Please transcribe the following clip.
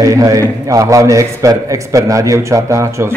Hej. A hlavne expert na dievčatá, čo